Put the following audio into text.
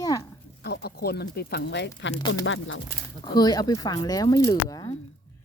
เอาโคนมันไปฝังไว้พันต้นบ้านเรา เคยเอาไปฝังแล้วไม่เหลือ อืม